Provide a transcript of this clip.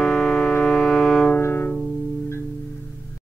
(no speech)